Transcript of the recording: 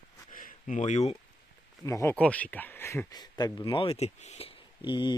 Мого кошика, так би мовити. І